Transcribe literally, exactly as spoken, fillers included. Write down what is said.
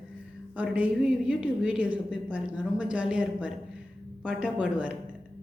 அவருடைய you YouTube வீடியோஸை போய் பாருங்கள், ரொம்ப ஜாலியாக இருப்பார், பாட்டாக பாடுவார்.